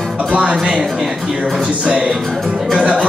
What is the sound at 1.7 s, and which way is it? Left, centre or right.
Music, right.